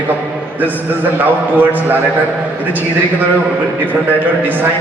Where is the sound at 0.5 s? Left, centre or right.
Right.